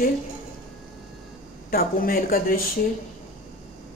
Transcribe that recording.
टापू महल का दृश्य।